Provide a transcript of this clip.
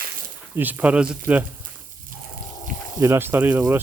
İş parazitle ilaçlarıyla uğraş.